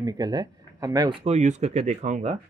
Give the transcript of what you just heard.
Chemical है, मैं उसको यूज़ करके दिखाऊंगा।